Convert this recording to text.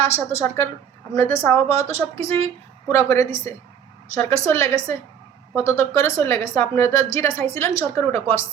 আশা তো সরকার আপনাদের চাওয়া পাওয়া তো সব কিছুই পুরা করে দিছে। সরকার চলে গেছে, পদত্যাগ করে চলে গেছে। আপনারা যেটা চাইছিলেন সরকার ওটা করছে।